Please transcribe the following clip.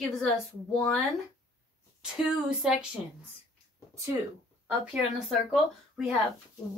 Gives us 1, 2 sections. 2. Up here in the circle, we have